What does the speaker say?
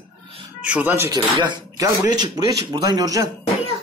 Şuradan çekelim gel. Gel buraya çık, buraya çık. Buradan göreceksin.